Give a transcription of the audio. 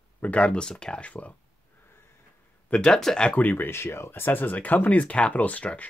regardless of cash flow. The debt-to-equity ratio assesses a company's capital structure.